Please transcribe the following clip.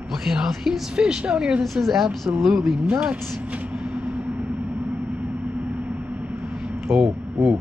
Look at all these fish down here. This is absolutely nuts. Oh, ooh,